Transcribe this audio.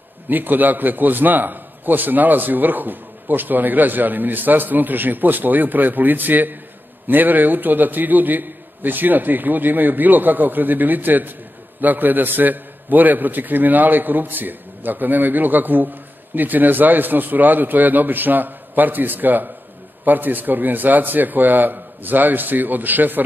Niko, dakle, ko zna ko se nalazi u vrhu, poštovani građani, Ministarstva unutrašnjih poslova i uprave policije, ne veruje u to da ti ljudi, većina tih ljudi imaju bilo kakav kredibilitet, dakle, da se bore protiv kriminala i korupcije. Dakle, nemaju bilo kakvu niti nezavisnost u radu, to je jedna obična partijska organizacija koja zavisi od šefa.